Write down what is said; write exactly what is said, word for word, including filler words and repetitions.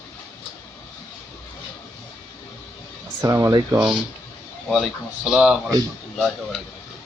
আসসালামু আলাইকুম। ওয়ালাইকুম আসসালাম রহমতুল্লাহ।